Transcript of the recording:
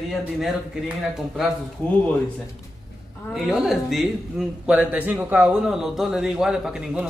Querían dinero, que querían ir a comprar sus jugos, dice. Y yo les di 45 cada uno, los dos les di iguales para que ninguno.